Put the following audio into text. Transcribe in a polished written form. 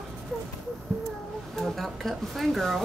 I about cut my finger off.